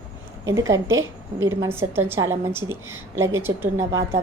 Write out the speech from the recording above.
ఎందుకంటే వీరి మనస్తత్వం చాలా మంచిది. అలాగే చుట్టూన్న.